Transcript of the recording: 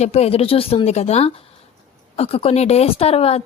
చెప్పి ఎదురు చూస్తుంది కదా. ఒక కొన్ని డేస్ తర్వాత.